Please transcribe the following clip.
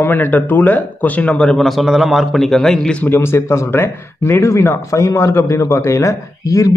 Roman letter 2ல் question number இப்போ நான் சொன்னதெல்லாம் மார்க் பண்ணிக்கோங்க. இங்கிலீஷ் மீடியம் சேர்த்து தான் சொல்கிறேன். நெடுவினா 5 மார்க் அப்படின்னு பார்க்கையில்.